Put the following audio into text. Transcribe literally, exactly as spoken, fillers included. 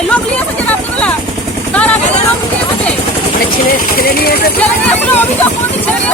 লোক নিয়ে এসেছে রাত্রিবেলা, তার আগে লোক নিয়ে এসেছে। মানে ছেলে ছেলে নিয়ে এসে ছেলে নিয়ে এসেছিল, অভিযোগ কোনোদিন ছেলে নিয়ে।